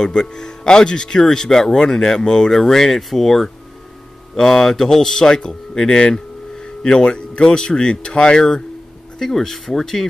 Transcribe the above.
But I was just curious about running that mode. I ran it for the whole cycle, and then, you know, when it goes through the entire, I think it was 14,